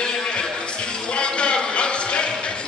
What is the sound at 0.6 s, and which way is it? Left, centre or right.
Music, left.